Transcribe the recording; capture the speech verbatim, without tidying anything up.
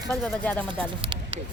बस बस बस, ज़्यादा मत डालो।